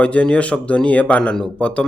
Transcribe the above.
প্রয়োজনীয় শব্দ নিয়ে বানানো। প্রথম।